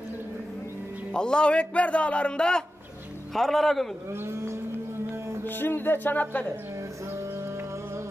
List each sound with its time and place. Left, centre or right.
1.1 s a man's voice: centre
3.3 s a man's voice: centre
4.1 s speech: right
5.4 s speech: left